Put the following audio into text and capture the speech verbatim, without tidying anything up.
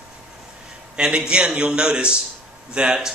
And again, you'll notice that